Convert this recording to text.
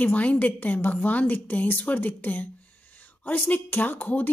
Divine दिखते हैं, भगवान दिखते हैं, ईश्वर दिखते हैं। और इसने क्या खो।